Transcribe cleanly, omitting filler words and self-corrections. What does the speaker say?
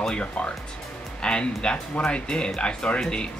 Follow your heart. And that's what I did. I started dating.